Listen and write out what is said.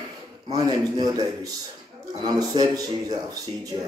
My name is Neil Davis and I'm a service user of CGL.